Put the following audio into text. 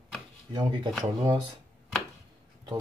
یا که کچالو است.